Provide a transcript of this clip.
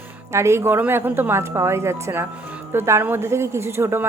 আর এই গরমে এখন তো মাছ পাওয়াই যাচ্ছে না। তো তার মধ্যে থেকে কিছু ছোটো।